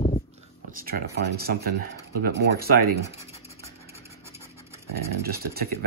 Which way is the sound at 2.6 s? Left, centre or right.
Right.